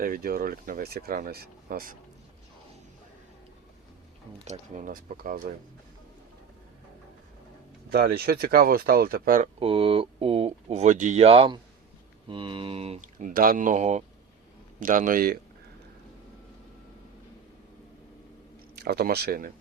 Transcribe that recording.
Відеоролик на весь екран ось у нас. Так воно у нас показує. Далі, що цікаво стало тепер у водія даної автомашини.